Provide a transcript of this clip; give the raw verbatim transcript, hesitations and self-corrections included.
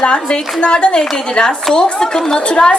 Zeytinlerden elde edilen soğuk sıkım natürel.